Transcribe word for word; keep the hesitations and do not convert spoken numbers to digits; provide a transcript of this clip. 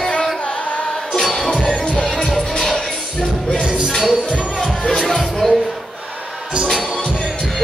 Come on, come on, come on, come on. Where's the smoke? Where's the smoke?